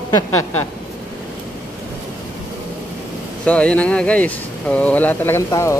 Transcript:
So ayun na nga guys, oh, wala talagang tao.